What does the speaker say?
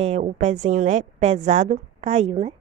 O pezinho, né, pesado, caiu, né?